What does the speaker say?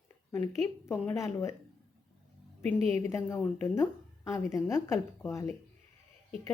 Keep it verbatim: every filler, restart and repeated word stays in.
మనకి పొంగడాలు పిండి ఏ విధంగా ఉంటుందో ఆ విధంగా కలుపుకోవాలి. ఇక్కడ.